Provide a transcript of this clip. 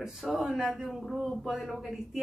Personas, de un grupo, de la Eucaristía.